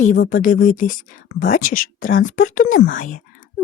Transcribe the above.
Ліво подивитись. Бачиш, транспорту немає.